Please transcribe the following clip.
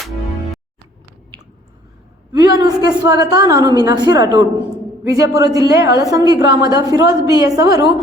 Vivo ನ್ಯೂಸ್ಗೆ ಸ್ವಾಗತ. ನಾನು ಮೀನಾಕ್ಷಿ ರಾಠೋಡ್. ವಿಜಯಪುರ ಜಿಲ್ಲೆ ಅಳಸಂಗಿ ಗ್ರಾಮದ ಫಿರೋಜ್ ಬಿಎಸ್ ಅವರು.